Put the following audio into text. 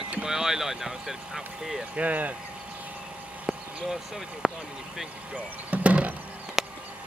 In my eye line now instead of out here. Yeah. More so much more time than you think you've got.